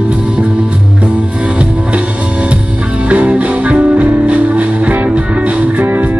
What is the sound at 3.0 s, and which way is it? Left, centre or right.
Music, right.